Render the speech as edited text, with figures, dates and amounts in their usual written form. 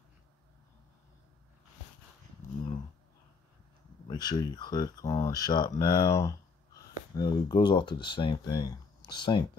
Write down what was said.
Make sure you click on shop now. It goes off to the same thing. Same thing.